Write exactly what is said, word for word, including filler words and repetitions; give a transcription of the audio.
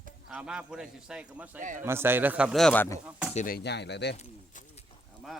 เอามาผู้ใดสิใส่ก็มาใส่ มาใส่แล้วครับเด้อบัดนี้สิได้ย้ายแล้วเด้ เอามา